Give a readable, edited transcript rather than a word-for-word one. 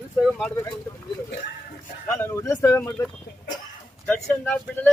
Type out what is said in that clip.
ಸೇವೆ ಮಾಡಬೇಕು ಅಂತ ಬಂದಿರೋದು. ನಾನು ಒಳ್ಳೆ ಸೇವೆ ಮಾಡಬೇಕು. ದರ್ಶನ್ ಬಿಡಲೇ.